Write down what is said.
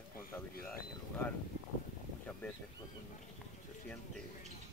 Responsabilidad en el hogar. Muchas veces pues uno se siente.